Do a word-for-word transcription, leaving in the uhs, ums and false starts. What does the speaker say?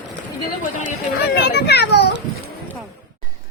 আমি এটা খাবো।